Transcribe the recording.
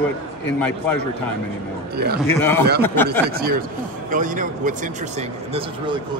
it in my pleasure time anymore. Yeah. You know? Yeah, 46 years. Well, you know, what's interesting, and this is really cool.